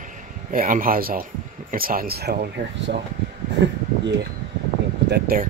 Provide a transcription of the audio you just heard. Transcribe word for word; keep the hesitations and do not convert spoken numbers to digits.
Yeah, I'm hot as hell. It's hot as hell in here, so yeah, I'm gonna put that there.